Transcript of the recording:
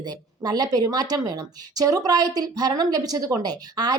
നല്ല പെരുമാറ്റം വേണം. ചെറുപ്രായത്തിൽ ഭരണം ലഭിച്ചതുകൊണ്ട്.